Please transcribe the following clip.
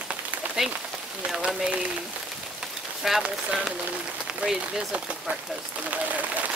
I think, you know, I may travel some and then revisit the park hosting later. But